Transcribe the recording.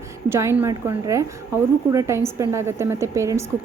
Join ಮಾಡಿಕೊಂಡ್ರೆ ಅವ್ರಿಗೂ ಕೂಡ ಟೈಮ್ ಸ್ಪೆಂಡ್ ಆಗುತ್ತೆ ಮತ್ತು ಪೇರೆಂಟ್ಸ್ಗೂ.